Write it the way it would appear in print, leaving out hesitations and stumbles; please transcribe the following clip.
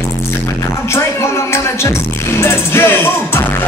Sipping on drink while I'm on a jet ski. Let's go.